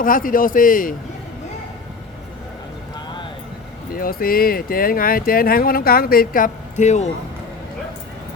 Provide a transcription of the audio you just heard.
ครับ CDOC DOC เจนไง เจนแทงเข้ามาตรงกลางติดกับทิว